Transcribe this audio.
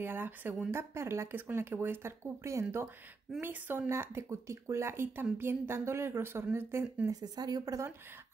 La segunda perla, que es con la que voy a estar cubriendo mi zona de cutícula y también dándole el grosor necesario, perdón,